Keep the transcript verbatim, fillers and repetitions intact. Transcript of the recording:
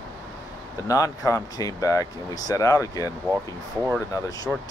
The non-com came back, and we set out again, walking forward another short.